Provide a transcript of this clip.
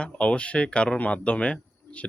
অবশ্যই কারোর মাধ্যমে।